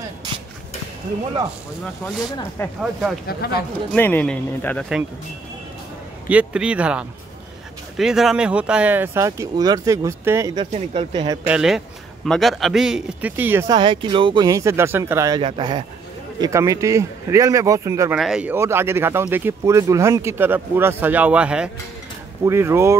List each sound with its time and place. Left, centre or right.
2.8 s speech: centre
3.3 s speech: left
3.9 s speech: centre
6.2 s speech: centre; by 11.3 s right
11.4 s speech: centre